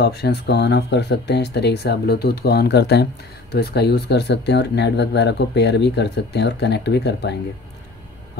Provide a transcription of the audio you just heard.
Options को on off कर सकते हैं। इस तरीके से आप ब्लूटूथ को ऑन करते हैं तो इसका यूज़ कर सकते हैं और नेटवर्क वगैरह को पेयर भी कर सकते हैं और कनेक्ट भी कर पाएंगे।